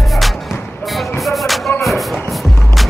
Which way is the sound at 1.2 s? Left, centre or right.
Centre.